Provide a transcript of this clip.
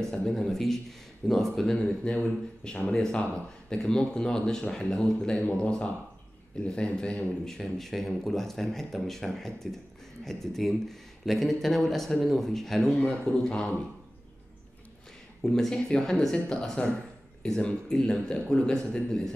أسهل منها مفيش. بنقف كلنا نتناول، مش عملية صعبة، لكن ممكن نقعد نشرح اللاهوت نلاقي الموضوع صعب، اللي فاهم فاهم واللي مش فاهم مش فاهم، وكل واحد فاهم حتة ومش فاهم حتة حتتين، لكن التناول أسهل منه مفيش. هلما كلوا طعامي. والمسيح في يوحنا 6 أصر، إذا إن لم تأكلوا جسد ابن الإنسان.